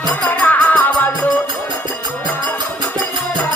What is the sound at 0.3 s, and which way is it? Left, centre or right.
Music, left.